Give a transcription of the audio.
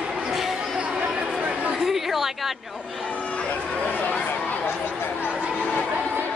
You're like, I know.